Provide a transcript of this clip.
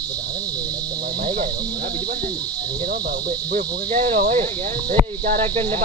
ඔබ දාගන්න මේක නැත්තම් මම ගෑවෙනවා. ඔයා පිටිපස්සෙන්. මේක තමයි උඹ පුක ගෑවෙනවා වගේ. ඒ විකාරයක් වෙන්න එපා.